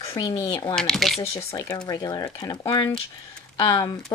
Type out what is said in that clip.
Creamy one. This is just like a regular kind of orange. But